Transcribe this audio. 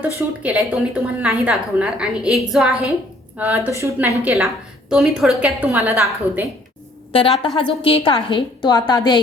तो शूट केलाय तो मी तुम्हाला नाही दाखवणार आणि एक जो आहे तो शूट नाही केला तो मी थोडक्यात तुम्हाला दाखवते. तर आता हा जो केक आहे तो आता आधी.